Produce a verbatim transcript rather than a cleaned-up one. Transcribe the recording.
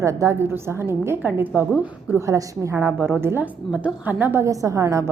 ರದ್ದಾಗಿದ್ರೂ ಸಹ ನಿಮಗೆ ಖಂಡಿತವಾಗೂ ಗೃಹಲಕ್ಷ್ಮಿ ಹಣ ಬರೋದಿಲ್ಲ ಮತ್ತು ಅನ್ನಭಾಗ್ಯ ಸಹ ಹಣ.